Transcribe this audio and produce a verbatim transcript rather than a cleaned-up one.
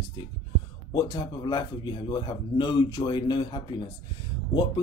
What type of life have you have? You all have no joy, no happiness. What brings